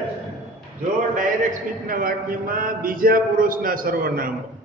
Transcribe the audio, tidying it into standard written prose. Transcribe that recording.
જો ડાયરેક્ટ સ્પીચના વાક્યમાં બીજા પુરુષના સર્વનામ.